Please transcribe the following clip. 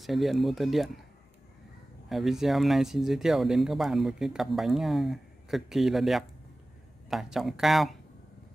Xe điện, motor điện. Ở video hôm nay xin giới thiệu đến các bạn một cái cặp bánh cực kỳ là đẹp, tải trọng cao.